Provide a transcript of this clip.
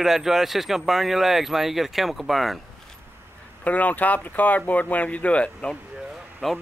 That, Joy. That's just gonna burn your legs, man. You get a chemical burn. Put it on top of the cardboard whenever you do it. Don't